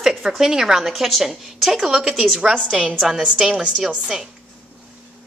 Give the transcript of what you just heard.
Perfect for cleaning around the kitchen. Take a look at these rust stains on the stainless steel sink.